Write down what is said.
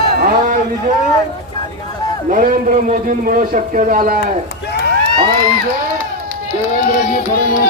हा विजय नरेंद्र मोदींमुळे शक्य झालाय. हा विजय देवेंद्रजी फडणवीस.